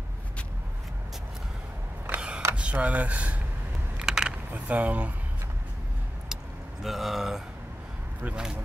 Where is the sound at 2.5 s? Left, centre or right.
Centre.